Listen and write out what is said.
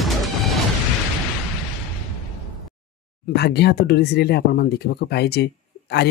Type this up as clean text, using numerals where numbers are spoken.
ଭାଗ୍ୟ ହାତ ଡୋରି ସିରିଏଲରେ ଆପଣମାନେ ଦେଖିବାକୁ ପାଇ ଯେ।